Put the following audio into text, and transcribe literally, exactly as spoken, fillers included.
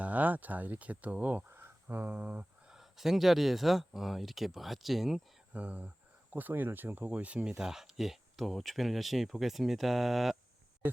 자, 이렇게 또 어, 생자리에서 어, 이렇게 멋진 어, 꽃송이를 지금 보고 있습니다. 예, 또 주변을 열심히 보겠습니다.